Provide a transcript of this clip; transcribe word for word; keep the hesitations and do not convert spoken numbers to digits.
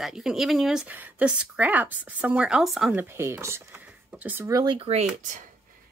You can even use the scraps somewhere else on the page. Just really great.